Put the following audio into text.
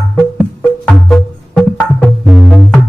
(no speech)